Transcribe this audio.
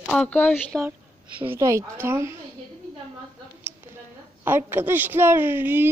Arkadaşlar, şuradaydı tam. Arkadaşlar.